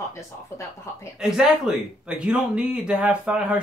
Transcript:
Hotness off without the hot pants. Exactly. Like, you don't need to have thigh-high.